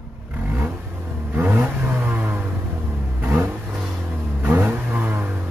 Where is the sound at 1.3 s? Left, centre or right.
Right.